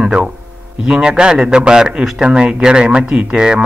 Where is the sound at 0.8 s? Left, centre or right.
Centre.